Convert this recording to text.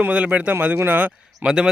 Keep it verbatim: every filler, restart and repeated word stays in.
మొదలు పెడతాం. అది కూడా మధ్య.